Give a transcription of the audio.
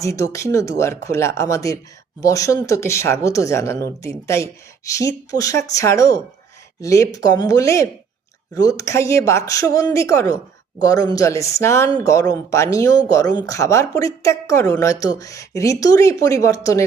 দক্ষিণ দুয়ার খোলা, আমাদের বসন্তকে স্বাগত জানানোর দিন। তাই শীত পোশাক ছাড়ো, লেপ কম্বলে রোদ খাইয়ে বাক্সবন্দি করো, গরম জলে স্নান, গরম পানীয়, গরম খাবার পরিত্যাগ করো, নয়তো ঋতুর এই পরিবর্তনের।